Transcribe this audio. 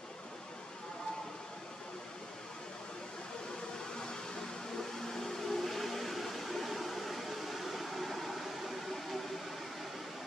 (no speech)